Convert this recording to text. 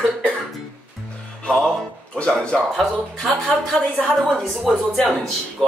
好，我想一下。他说他的意思，他的问题是问说这样很奇怪。